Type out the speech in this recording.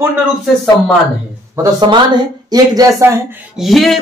पूर्ण रूप से समान है, मतलब समान है, एक जैसा है। ये।